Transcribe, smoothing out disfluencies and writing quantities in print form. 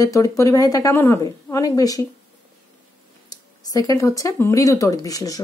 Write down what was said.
তড়িৎ পরিবাহিতা কেমন হবে? অনেক বেশি। সেকেন্ড হচ্ছে মৃদু তড়িৎ বিশ্লেষণ।